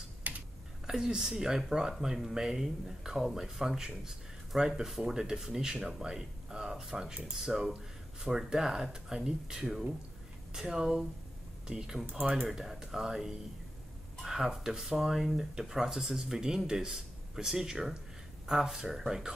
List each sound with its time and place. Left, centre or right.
0.8 s speech: centre
12.4 s speech: centre